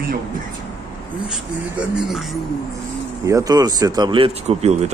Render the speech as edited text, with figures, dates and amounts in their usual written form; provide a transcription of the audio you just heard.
Видишь, на витаминах живу. Я тоже себе таблетки купил.